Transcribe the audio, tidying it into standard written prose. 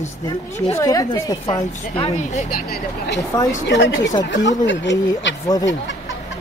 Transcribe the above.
She has given us the five stones. The five stones is a daily way of living.